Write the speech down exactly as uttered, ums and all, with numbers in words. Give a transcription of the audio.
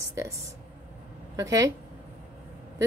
This. Okay?